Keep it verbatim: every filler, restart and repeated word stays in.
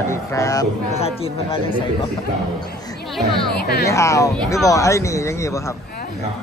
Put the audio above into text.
สดีครับภาษาจีนเพิ่นว่าจังไสบ่ นี่ฮาวหรือบอกไอ้นี่อย่างงี้บ่ครับ ครับ。